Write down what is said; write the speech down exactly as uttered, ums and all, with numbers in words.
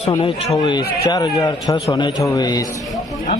છસો ને છવ્વીસ, ચાર હજાર છસો ને છવ્વીસ.